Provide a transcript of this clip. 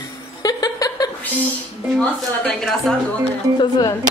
Nossa, ela tá engraçadona, né? Tô zoando.